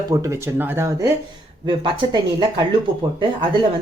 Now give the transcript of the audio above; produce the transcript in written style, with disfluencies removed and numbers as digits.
போட்டு வச்சிடணும். அதாவது பச்சை தண்ணியில் கல்லுப்பு போட்டு அதில் வந்து.